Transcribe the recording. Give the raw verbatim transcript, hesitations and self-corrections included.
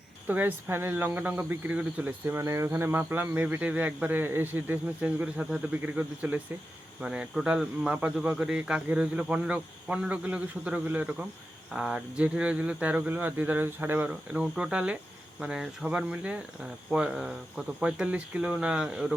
তো guys, finally লঙ্কা টঙ্কা বিক্রি করে চলে এসেছি। মানে ওখানে মাপলাম, মেবি টেবি একবারে এসে dress mace change করে সাথে সাথে বিক্রি করতে চলে এসেছি। মানে টোটাল মাপা জোপা করে কাকের হয়েছিল পনেরো পনেরো কিলো কি সতেরো কিলো এরকম, আর জেঠির হয়েছিল তেরো কিলো, আর দিদার হয়েছিল সাড়ে বারো এরকম। টোটালে মানে সবার মিলে কত পঁয়তাল্লিশ কিলো না ওরকম।